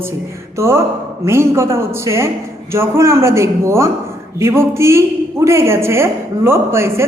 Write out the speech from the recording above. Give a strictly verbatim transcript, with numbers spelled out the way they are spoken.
তো মেইন কথা হচ্ছে, যখন আমরা দেখব বিভক্তি উঠে গেছে, লোপ পাইছে।